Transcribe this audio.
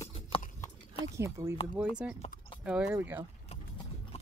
I can't believe the boys aren't... Oh, here we go.